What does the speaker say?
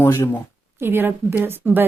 Можемо. І Віра.